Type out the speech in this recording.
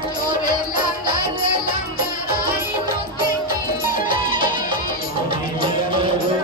चोर लंगर लंगराई।